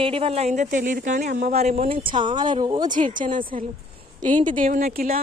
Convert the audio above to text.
వేడి వల్ల అయిందో తెలియదు కానీ అమ్మవారేమో నేను చాలా రోజు ఏడ్చాను అసలు. ఏంటి దేవుడు నాకు ఇలా.